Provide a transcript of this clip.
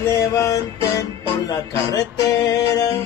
Levanten por la carretera.